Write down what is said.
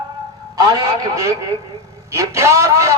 आणि एक इतिहास या.